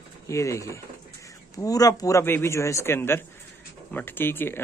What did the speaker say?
ये देखिए पूरा पूरा बेबी जो है इसके अंदर मटकी के।